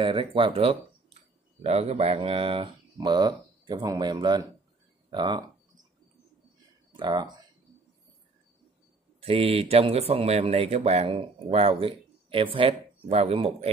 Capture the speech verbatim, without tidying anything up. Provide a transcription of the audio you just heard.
Rec vào trước. Đó, các bạn uh, mở cái phần mềm lên. Đó. Đó. Thì trong cái phần mềm này các bạn vào cái effect, vào cái mục.